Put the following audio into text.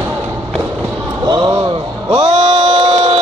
Oh!